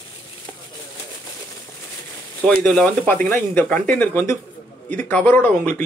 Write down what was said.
So இதில் வந்து பார்த்தீங்கன்னா இந்த கண்டெய்னருக்கு வந்து இது கவரோட உங்களுக்கு.